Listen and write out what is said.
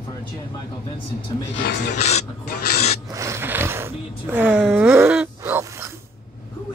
For Jan Michael Vincent to make it to a quadruple. Be it.